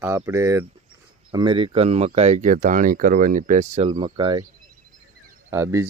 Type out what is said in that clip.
આપણે અમેરિકન મકાઈ કે ધાણી કરવાની સ્પેશિયલ મકાઈ. આ બીજી.